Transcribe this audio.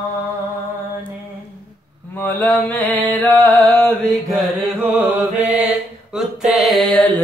मौला मेरा भी घर होवे उत्ते।